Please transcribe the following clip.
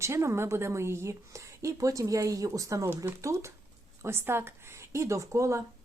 Чином ми будемо її, і потім я її установлю тут, ось так, і довкола.